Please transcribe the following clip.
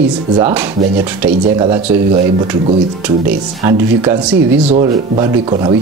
Za venye tutaijenga. That's why we were able to go with 2 days. And if you can see, this wall bado iko na.